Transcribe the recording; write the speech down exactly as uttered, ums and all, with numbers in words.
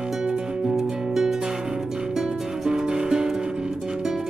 (no speech)